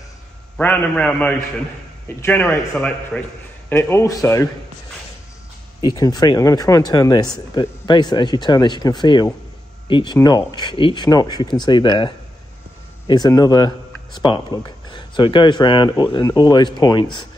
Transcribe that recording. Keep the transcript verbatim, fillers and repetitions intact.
Round and round motion. It generates electric, and it also, you can feel, I'm gonna try and turn this, but basically as you turn this, you can feel each notch, each notch you can see there is another spark plug. So it goes round and all those points.